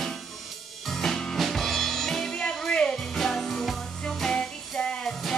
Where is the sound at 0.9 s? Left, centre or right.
Centre.